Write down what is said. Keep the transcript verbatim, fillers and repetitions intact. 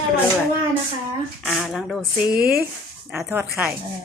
อร่อยก็ว่านะคะ อ่าลองดูซิอ่าทอดไข่